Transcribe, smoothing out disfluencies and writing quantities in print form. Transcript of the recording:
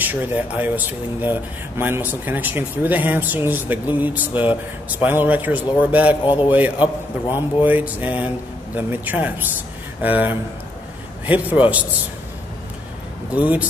Sure that I was feeling the mind-muscle connection through the hamstrings, the glutes, the spinal erectors, lower back, all the way up the rhomboids and the mid-traps. Hip thrusts, glutes.